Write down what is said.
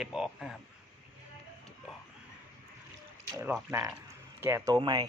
ก็บออกนะครับ เก็บออก ไปรอบหน้า แก้ตัวใหม่